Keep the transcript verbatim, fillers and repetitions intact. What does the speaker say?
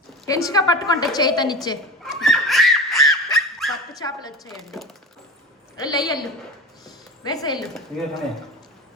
పెంచుగా పట్టుకుంటే చేయితనిచ్చే కొత్త చేపలు వచ్చాయండి. వెళ్ళు అయ్యల్లు వేసేయల్లు. ఇక కానీ.